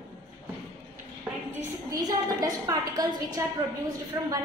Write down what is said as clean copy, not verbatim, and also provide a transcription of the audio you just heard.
And these are the dust particles which are produced from one